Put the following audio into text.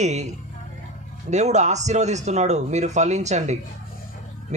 దేవుడు ఆశీర్వదిస్తున్నాడు, మీరు ఫలించండి.